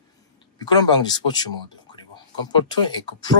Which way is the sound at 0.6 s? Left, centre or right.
Centre.